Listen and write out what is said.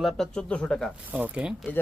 আপনার 1400 টাকা। ওকে। এই যে।